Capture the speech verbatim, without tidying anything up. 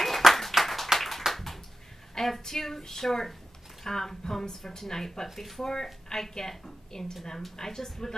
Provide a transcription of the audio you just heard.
I have two short um, poems for tonight, but before I get into them, I just would like.